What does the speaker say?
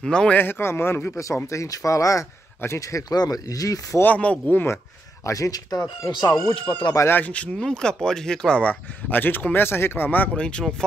Não é reclamando, viu, pessoal? Muita gente fala, ah, a gente reclama. De forma alguma. A gente que tá com saúde para trabalhar, a gente nunca pode reclamar. A gente começa a reclamar quando a gente não faz.